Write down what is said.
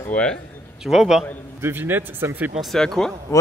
Ouais. Tu vois ou pas? Devinette, ça me fait penser à quoi?